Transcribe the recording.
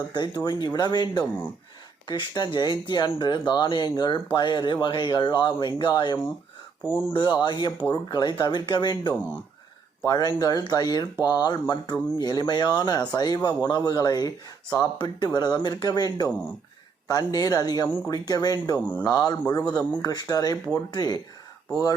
துவங்கிவிட வேண்டும். கிருஷ்ண ஜெயந்தி அன்று தானியங்கள், பயறு வகைகள், வெங்காயம், பூண்டு ஆகிய பொருட்களை தவிர்க்க வேண்டும். பழங்கள், தயிர், பால் மற்றும் எளிமையான சைவ உணவுகளை சாப்பிட்டு விரதம் இருக்க வேண்டும். தண்ணீர் அதிகம் குடிக்க வேண்டும். நாள் முழுவதும் கிருஷ்ணரை போற்றி புகழ்.